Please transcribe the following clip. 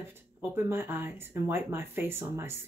Open my eyes and wipe my face on my sleeve.